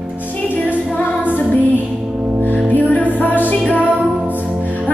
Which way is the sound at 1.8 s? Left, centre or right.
Right.